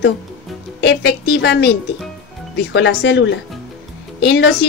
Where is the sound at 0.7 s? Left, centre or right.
Left.